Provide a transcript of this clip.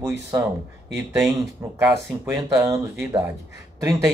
Contribuição e tem, no caso, 50 anos de idade.